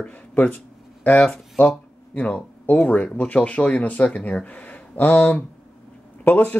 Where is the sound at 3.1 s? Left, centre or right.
Left.